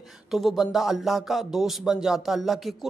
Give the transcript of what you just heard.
तो वो बंदा अल्लाह का दोस्त बन जाता, अल्लाह के।